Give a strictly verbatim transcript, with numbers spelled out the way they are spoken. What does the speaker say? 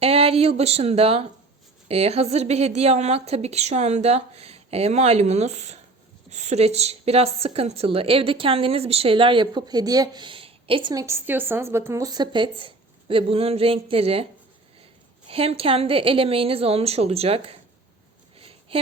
Eğer yılbaşında e, hazır bir hediye almak tabii ki şu anda e, malumunuz süreç biraz sıkıntılı. Evde kendiniz bir şeyler yapıp hediye etmek istiyorsanız bakın bu sepet ve bunun renkleri hem kendi el emeğiniz olmuş olacak.